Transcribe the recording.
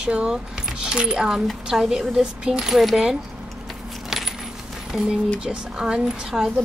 She tied it with this pink ribbon, and then you just untie the